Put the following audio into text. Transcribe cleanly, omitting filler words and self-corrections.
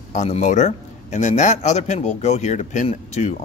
on the motor. And then that other pin will go here to pin 2.